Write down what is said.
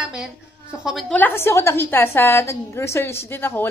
Namin. So, comment. Wala kasi ako nakita sa, nag-research din ako.